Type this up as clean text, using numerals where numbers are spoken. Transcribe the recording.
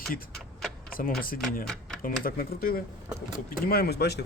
Хід самого сидіння. То ми так накрутили, тобто піднімаємось, бачите,